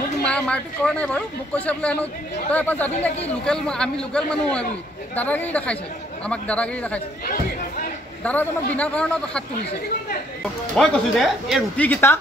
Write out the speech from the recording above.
মোক মাৰপিট কৰা নাই বাৰু, মোক কৈছে বোলে হেনো তই এপাক যাবি নেকি, লোকেল, আমি লোকেল মানুহ হয় বুলি দাদাগিৰি দেখাইছে, আমাক দাদাগিৰি দেখাইছে। দাদাজনক বিনা কাৰণত হাত তুলিছে। মই কৈছোঁ যে এই ৰুটিকেইটা।